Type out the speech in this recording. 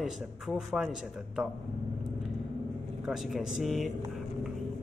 Is the proof one is at the top, because you can see.